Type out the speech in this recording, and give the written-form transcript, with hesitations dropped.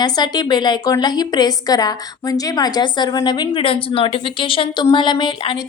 यासाठी bell आयकॉनलाही press करा, म्हणजे माझ्या सर्व नवीन व्हिडिओंचं नोटिफिकेशन तुम्हाला मिळेल आणि.